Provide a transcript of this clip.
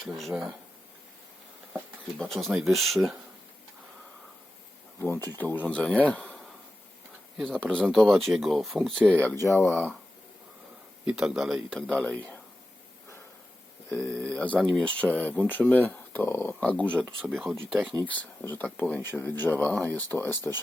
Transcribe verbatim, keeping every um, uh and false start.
Myślę, że chyba czas najwyższy włączyć to urządzenie i zaprezentować jego funkcję, jak działa i tak dalej, i tak dalej. Yy, A zanim jeszcze włączymy, to na górze tu sobie chodzi Technics, że tak powiem, się wygrzewa. Jest to S T.